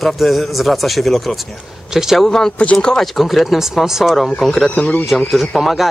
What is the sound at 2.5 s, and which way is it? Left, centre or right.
Speech, left.